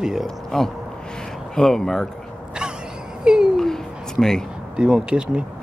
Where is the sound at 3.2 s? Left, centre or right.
Centre.